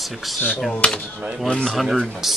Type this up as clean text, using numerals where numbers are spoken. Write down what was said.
6 seconds, 100.